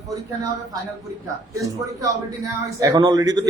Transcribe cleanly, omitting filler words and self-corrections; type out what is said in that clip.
পরীক্ষা নেওয়া হবে, ফাইনাল পরীক্ষা, টেস্ট পরীক্ষা অলরেডি নেওয়া হয়েছে। এখন অলরেডি তো।